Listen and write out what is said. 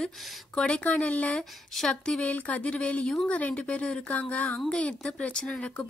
கொடைக்கானல்ல சக்திவேல், கதிர்வேல் இவங்க ரெண்டு பேரும் இருக்காங்க. அங்க எந்த பிரச்சனை நடக்க